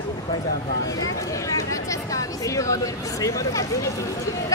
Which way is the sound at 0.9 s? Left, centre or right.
Left.